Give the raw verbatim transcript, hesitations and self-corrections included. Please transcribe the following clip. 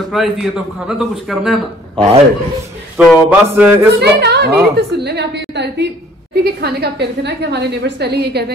Surprise दिए तो खाना तो कुछ करना है ना। आए तो बस इस ना मेरी तो सुन ले, मैं आपको ये बता रही थी कि खाने का आप कह रहे थे ना कि हमारे नेबर्स पहले ये कहते हैं।